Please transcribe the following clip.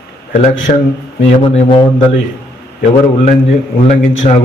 Election నియమ నిబంధనలు ఎవరు ఉల్లంఘించినా.